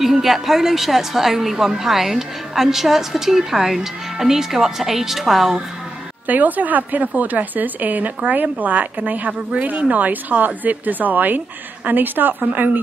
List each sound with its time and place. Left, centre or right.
0.0 s a woman's voice: centre
6.2 s a woman's voice: right